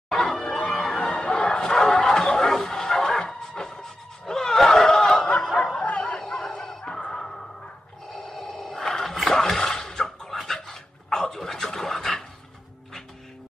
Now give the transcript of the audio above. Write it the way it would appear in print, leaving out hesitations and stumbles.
Cioccolata. Odio la cioccolata.